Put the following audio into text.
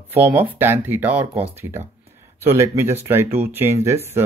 form of tan theta or cos theta. So let me just try to change this.